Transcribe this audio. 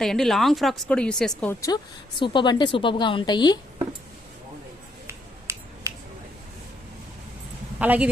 ఉంటాయండి. Long frocks కూడా use చేసుకోవచ్చు. సూపర్ అంటే సూపర్గా ఉంటాయి. అలాగే.